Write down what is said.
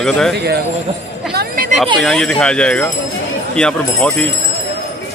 स्वागत है आपको। यहाँ ये दिखाया जाएगा कि यहाँ पर बहुत ही।